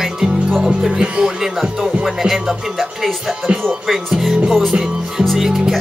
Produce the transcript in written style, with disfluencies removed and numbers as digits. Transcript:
You gotta put it all in. I don't wanna end up in that place that the court brings. Posted so you can catch.